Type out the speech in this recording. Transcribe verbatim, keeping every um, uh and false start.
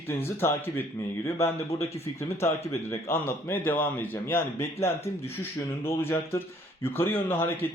Fikrinizi takip etmeye giriyor. Ben de buradaki fikrimi takip ederek anlatmaya devam edeceğim. Yani beklentim düşüş yönünde olacaktır. Yukarı yönlü hareket.